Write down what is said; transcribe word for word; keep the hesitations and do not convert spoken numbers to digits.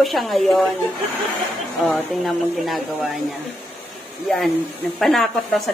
Siya ngayon. Oh, tingnan mo ginagawa niya. Yan, nagpanakot daw sa